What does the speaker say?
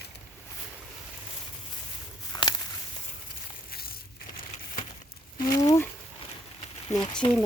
โอ้ย แม็กซี่